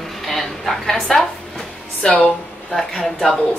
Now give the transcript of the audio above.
And that kind of stuff. So that kind of doubles.